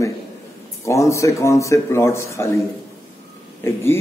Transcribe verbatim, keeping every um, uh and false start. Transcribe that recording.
में कौन से कौन से प्लॉट्स खाली हैं। एक।